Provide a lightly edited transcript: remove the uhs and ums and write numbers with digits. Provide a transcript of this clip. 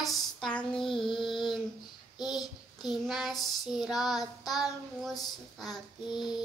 Nasta'in. Ihdinas siratal mustaqim.